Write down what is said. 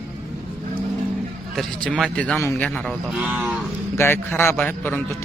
तर ह्याची माहिती जाणून घेणार आहोत आपण. गाय खराब आहे, परंतु.